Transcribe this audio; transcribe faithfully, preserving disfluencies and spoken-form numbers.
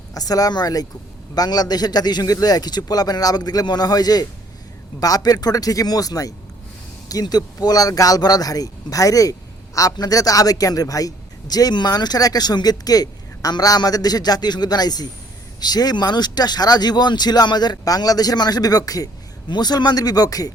আসসালামু আলাইকুম। বাংলাদেশের জাতীয় সঙ্গীত লইয়া কিছু পোলাপানের আবেগ দেখলে মনে হয় যে বাপের ঠোঁটে ঠিকই মোষ নাই, কিন্তু পোলার গাল ভরা ধারে। ভাইরে, আপনাদের এত আবেগ কেন রে ভাই? যেই মানুষটার একটা সঙ্গীতকে আমরা আমাদের দেশের জাতীয় সঙ্গীত বানাইছি, সেই মানুষটা সারা জীবন ছিল আমাদের বাংলাদেশের মানুষের বিপক্ষে, মুসলমানদের বিপক্ষে।